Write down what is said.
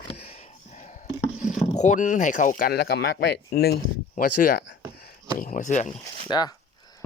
คนให้เข้ากันแล้วก็หมักไว้หนึ่งหัวเชื้อ นี่หัวเชื้อนี่เด้อ